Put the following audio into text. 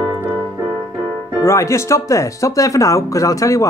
Right, just stop there. Stop there for now, because I'll tell you what.